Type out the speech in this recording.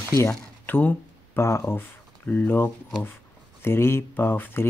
Pia 2 power of log of 3 power of 3.